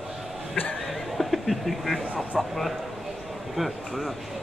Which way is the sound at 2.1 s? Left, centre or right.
Centre.